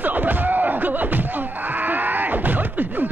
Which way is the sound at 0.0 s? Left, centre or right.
Right.